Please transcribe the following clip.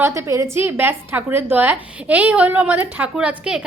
করাতে পেরেছি, ব্যাস ঠাকুরের দয়া। এই হলো আমাদের ঠাকুর আজকে।